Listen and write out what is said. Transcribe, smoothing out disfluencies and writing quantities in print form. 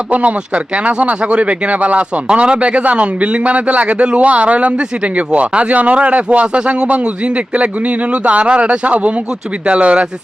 নমস্কার, কেন আছন? আশা করি বেগ্গিনে ভালা আছন। অনরা বেগে জানন, বিল্ডিং বানাইতে লাগে দে লুয়া, আঁরা অইলাম দে চিটাইঙ্গে ফোয়া। আজি অনরা এডে ফোয়াছা সাঙ্গু পাঙ্গু যিন দেখতে লাইগ্গুন, ইন অইলো দে আঁরার এডে শাহবমুখ উচ্চ বিদ্যালয়র এসএসসি।